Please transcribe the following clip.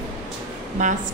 Mas.